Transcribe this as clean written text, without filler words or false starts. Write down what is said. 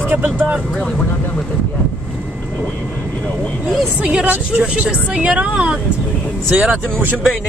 قبل داركم. Really, we're not done with it yet. إيه السيارات، شوف شوف السيارات. سيارات مش مبينة.